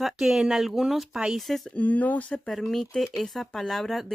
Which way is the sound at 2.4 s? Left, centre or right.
Centre.